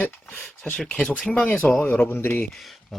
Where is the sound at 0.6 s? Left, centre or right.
Centre.